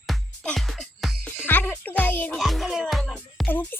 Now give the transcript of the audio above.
అట్టుగా. కనిపిస్తుంది.